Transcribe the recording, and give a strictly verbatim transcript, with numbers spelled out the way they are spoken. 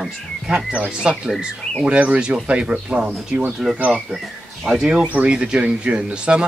Cacti, succulents, or whatever is your favourite plant that you want to look after. Ideal for either during, during the summer.